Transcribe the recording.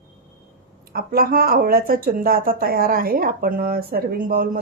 आपला हा आवळ्याचा चुंदा आता तयार आहे. आपण सर्विंग बाउलमध्ये.